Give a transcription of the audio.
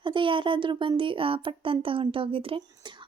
ಅದೇ ಯಾರಾದರೂ ಬಂದು ಪಟ್ಟಂತ ಹೊಂಟೋಗಿದ್ರೆ.